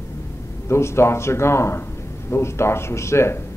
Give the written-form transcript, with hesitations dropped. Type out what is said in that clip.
Those thoughts are gone. Those thoughts were set.